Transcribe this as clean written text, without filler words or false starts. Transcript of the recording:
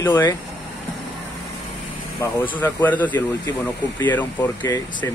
Siloé bajo esos acuerdos y el último no cumplieron porque se